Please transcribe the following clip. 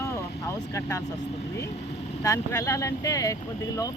House కట్టాల్సి వస్తుంది. దానికి వెళ్ళాలంటే కొద్దిగా లోపల.